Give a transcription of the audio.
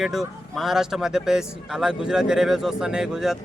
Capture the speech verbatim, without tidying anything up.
మహారాష్ట్ర, మధ్యప్రదేశ్, అలా గుజరాత్ ఎరేవేల్స్ వస్తున్నాయి. గుజరాత్.